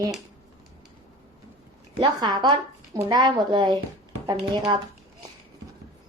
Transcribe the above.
แล้วขาก็หมุนได้หมดเลยแบบนี้ครับ